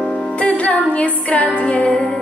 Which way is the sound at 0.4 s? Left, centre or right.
Left.